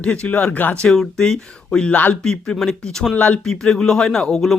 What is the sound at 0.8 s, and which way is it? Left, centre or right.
Speech, centre.